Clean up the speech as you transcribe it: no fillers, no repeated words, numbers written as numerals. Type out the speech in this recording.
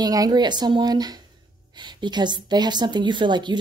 Being angry at someone because they have something you feel like you